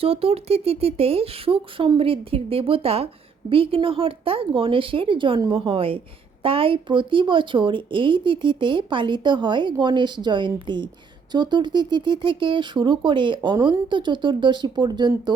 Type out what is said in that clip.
চতুর্থী তিথিতে সুখ সমৃদ্ধির দেবতা বিঘ্নহর্তা গণেশের জন্ম হয়। তাই প্রতি বছর এই তিথিতে পালিত হয় গণেশ জয়ন্তী। চতুর্থী তিথি থেকে শুরু করে অনন্ত চতুর্দশী পর্যন্ত।